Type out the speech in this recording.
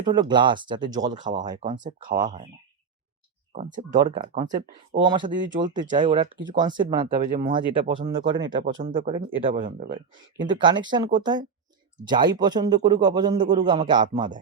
হলো গ্লাস, যাতে জল খাওয়া হয়, কনসেপ্ট খাওয়া হয় না। কনসেপ্ট দরকার। কনসেপ্ট, ও আমার সাথে যদি চলতে চায়, ওরা কিছু কনসেপ্ট বানাতে হবে যে মহাজ এটা পছন্দ করেন, এটা পছন্দ করেন, এটা পছন্দ করেন। কিন্তু কানেকশন কোথায়? যাই পছন্দ করুক অপছন্দ করুক, আমাকে আত্মা দেয়।